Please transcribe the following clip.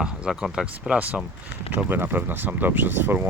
Za kontakt z prasą. Czoby na pewno są dobrze sformułowane.